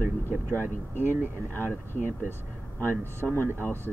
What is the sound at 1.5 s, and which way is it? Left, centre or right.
Speech, left.